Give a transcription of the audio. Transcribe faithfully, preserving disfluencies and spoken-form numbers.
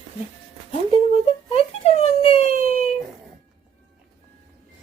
그래. 밤 되는 보드 아이고 잘 먹네.